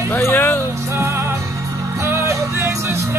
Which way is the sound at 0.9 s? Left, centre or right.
Right.